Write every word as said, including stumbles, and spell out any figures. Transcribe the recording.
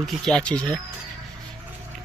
कि क्या चीज़ है।